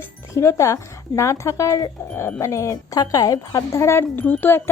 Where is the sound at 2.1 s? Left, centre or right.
Left.